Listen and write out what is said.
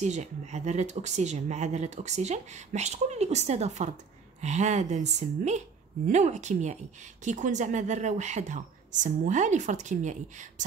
مع ذرة أكسجين مع ذرة أكسجين، ما حش تقولي لي أستاذة فرد، هذا نسميه نوع كيميائي. كي يكون زعما ذرة وحدها سموها لي فرد كيميائي.